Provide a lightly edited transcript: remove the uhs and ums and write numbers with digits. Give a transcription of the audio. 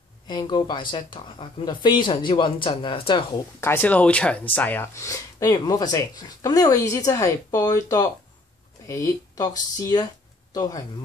Angle bisector 啊，咁就非常之穩陣啊，真係好解釋得好詳細啦。等於5 over 4，咁呢個嘅意思即係 B D 比 D C 咧都係五。